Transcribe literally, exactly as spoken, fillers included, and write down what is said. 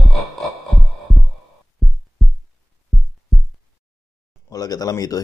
Hola, ¿qué tal, amiguitos?